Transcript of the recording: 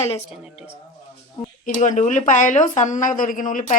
ఇదిగోండి ఉల్లిపాయలు, సన్నగా దొరికిన ఉల్లిపాయలు.